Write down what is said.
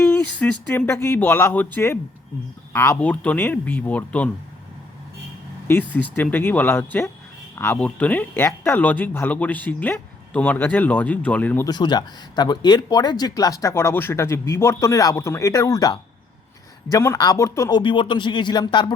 এই সিস্টেমটাকেই বলা হচ্ছে আবর্তনের বিবর্তন। এই সিস্টেমটাকেই বলা হচ্ছে আবর্তনের। একটা লজিক ভালো করে শিখলে তোমার কাছে লজিক জলের মতো সোজা। তারপর এরপরে যে ক্লাসটা করাবো সেটা হচ্ছে বিবর্তনের আবর্তন, এটার উল্টা। যেমন আবর্তন ও বিবর্তন শিখিয়েছিলাম, তারপর।